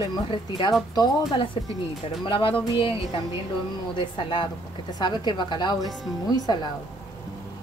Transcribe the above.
Hemos retirado todas las espinitas, lo hemos lavado bien y también lo hemos desalado, porque usted sabe que el bacalao es muy salado.